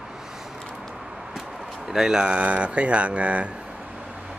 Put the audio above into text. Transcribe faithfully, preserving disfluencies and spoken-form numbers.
Thì đây là khách hàng.